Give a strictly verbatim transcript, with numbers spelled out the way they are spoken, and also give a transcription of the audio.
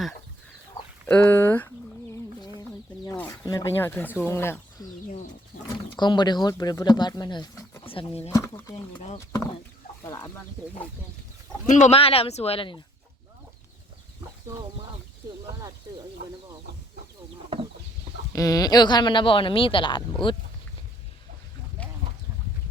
เออ เด้เด้มันเป็นยอด มันเป็นยอดขึ้นสูงแล้ว สี่ยอด คงบ่ได้โฮดบ่ได้บุรบัดมันเลยซ้ำนี้แหละ พวกแกงอยู่แล้วตลาดมันถือเห็นแกง มันบ่มาแล้วมันสวยแล้วนี่นะ โซ่มาถือมาหลัดเตืออยู่บนบ่อโซ่มา อืมเออคันมันนะบ่นะมีตลาดบ่อึด